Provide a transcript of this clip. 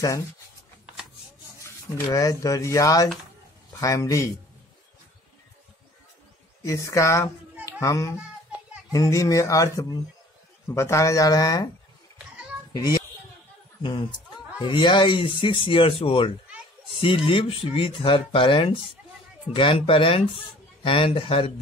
जो है the Riya's family, इसका हम हिंदी में अर्थ बताने जा रहे हैं। Riya is 6 years old. She lives with her parents, grandparents and her.